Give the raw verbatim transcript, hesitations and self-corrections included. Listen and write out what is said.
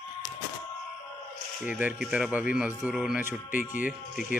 इधर की तरफ अभी मजदूरों ने छुट्टी की है। देखिए।